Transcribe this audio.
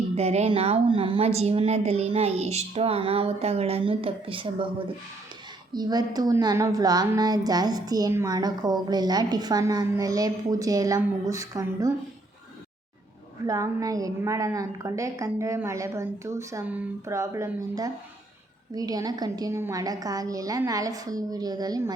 ಇದ್ದರೆ ನಾವು ನಮ್ಮ ಜೀವನದಲ್ಲಿನ ಎಷ್ಟೋ ಅನಾಹುತಗಳನ್ನು ತಪ್ಪಿಸಬಹುದು. ಇವತ್ತು ನಾನು ವ್ಲಾಗ್ನ ಜಾಸ್ತಿ ಏನು ಮಾಡೋಕ್ಕೆ ಹೋಗಲಿಲ್ಲ. ಟಿಫನ್ ಆದಮೇಲೆ ಪೂಜೆ ಎಲ್ಲ ಮುಗಿಸ್ಕೊಂಡು ವ್ಲಾಗ್ನ ಎಂಡ್ ಮಾಡೋಣ ಅಂದ್ಕೊಂಡೆ. ಯಾಕಂದರೆ ಮಳೆ ಬಂತು, ಸಮ್ ಪ್ರಾಬ್ಲಮಿಂದ ವೀಡಿಯೋನ ಕಂಟಿನ್ಯೂ ಮಾಡೋಕ್ಕಾಗಲಿಲ್ಲ. ನಾಳೆ ಫುಲ್ ವೀಡಿಯೋದಲ್ಲಿ.